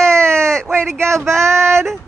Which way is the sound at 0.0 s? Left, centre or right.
Centre.